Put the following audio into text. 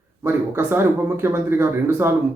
మరి ఒకసారి ఉప ముఖ్యమంత్రిగా, రెండుసార్లు.